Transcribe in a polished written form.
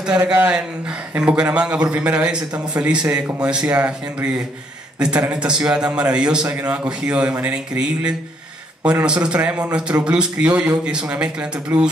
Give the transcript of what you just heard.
Estar acá en Bucaramanga por primera vez, estamos felices, como decía Henry, de estar en esta ciudad tan maravillosa que nos ha acogido de manera increíble. Bueno, nosotros traemos nuestro blues criollo, que es una mezcla entre blues,